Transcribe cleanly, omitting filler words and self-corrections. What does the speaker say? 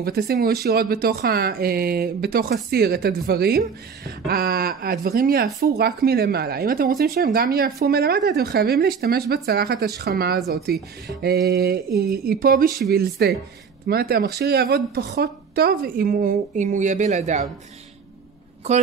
ותשימו ישירות בתוך הסיר את הדברים, הדברים יאפו רק מלמעלה. אם אתם רוצים שהם גם יאפו מלמטה, אתם חייבים להשתמש בצלחת השכמה הזאת. היא פה בשביל זה. זאת אומרת, המכשיר יעבוד פחות טוב אם הוא יהיה בלעדיו. כל